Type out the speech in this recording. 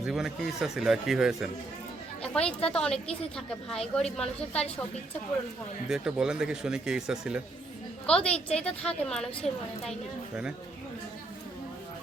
জীবনে কি ইচ্ছা ছিল আর কি হয়েছেন? এখন ইচ্ছা তো অনেক কিছুই থাকে ভাই, গরিব মানুষের তার সব ইচ্ছা পূরণ হয় না। দু একটা বলেন দেখি শুনি কি ইচ্ছা ছিল। কত ইচ্ছাই তো থাকে মানুষের মনে, তাই না? তাই না?